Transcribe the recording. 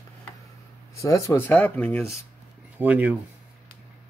So that's what's happening is when you